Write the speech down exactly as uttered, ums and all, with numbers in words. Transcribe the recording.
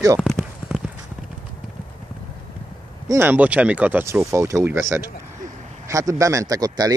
Jó. Nem volt semmi katasztrófa, hogyha úgy veszed. Hát bementek ott elé.